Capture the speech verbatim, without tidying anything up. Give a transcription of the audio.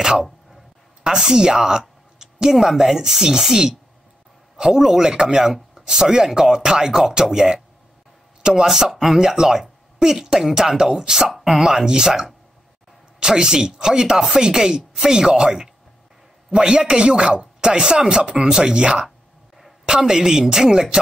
頭阿思雅，英文名思思，好努力咁樣水人過泰國做嘢，仲話十五日內必定賺到十五萬以上，隨時可以搭飛機飛過去。唯一嘅要求就係三十五歲以下，貪你年青力壯。